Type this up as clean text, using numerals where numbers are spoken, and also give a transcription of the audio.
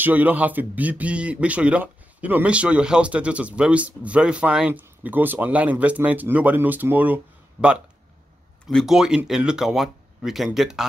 Sure you don't have a BP. Make sure you don't, make sure your health status is very, very fine, because online investment, nobody knows tomorrow. But we go in and look at what we can get out.